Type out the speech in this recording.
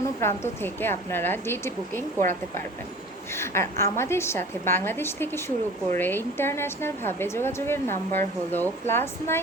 প্রান্ত থেকে আপনারা ডিটি বুকিং করাতে পারবেন। আর আমাদের সাথে বাংলাদেশ থেকে শুরু করে ইন্টারন্যাশনালভাবে যোগাযোগের নাম্বার হলো +9।